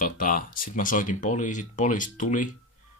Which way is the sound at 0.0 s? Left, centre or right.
Left.